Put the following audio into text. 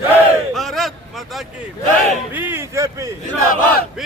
Bharat Mata Ki. BJP.